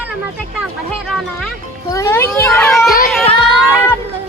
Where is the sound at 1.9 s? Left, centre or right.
Centre.